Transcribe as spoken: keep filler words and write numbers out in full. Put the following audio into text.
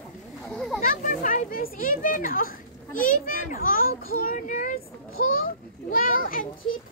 Number five is even even all corners pull well and keep.